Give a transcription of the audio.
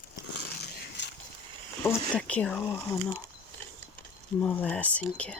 От таке воно малесеньке.